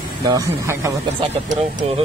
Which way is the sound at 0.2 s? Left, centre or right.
Centre.